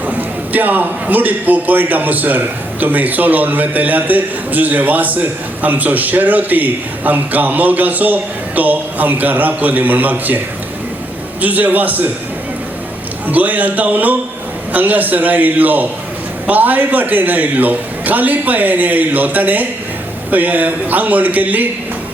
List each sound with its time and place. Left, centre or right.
0.0 s a man's voice: right
13.2 s a man's voice: right